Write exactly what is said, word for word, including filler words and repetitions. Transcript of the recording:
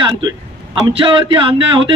आणतोय, आमच्यावरती अन्याय होते.